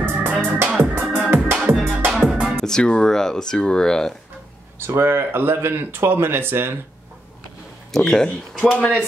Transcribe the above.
Let's see where we're at. Let's see where we're at. So we're 11, 12 minutes in. Okay. Easy. 12 minutes.